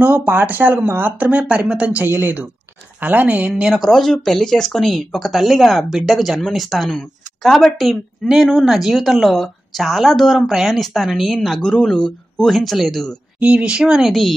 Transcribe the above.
పాఠశాలకు మాత్రమే పరిమితం చేయలేదు. అలానే నేను ఒకరోజు పెళ్లి చేసుకొని ఒక తల్లిగా బిడ్డకు జన్మనిస్తాను. కాబట్టి నేను నా జీవితంలో చాలా దూరం ప్రయాణిస్తానని నా గురువులు ఊహించలేదు. ఈ విషయం అనేది.